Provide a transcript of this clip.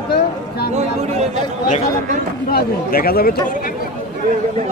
দেখা যাবে তো।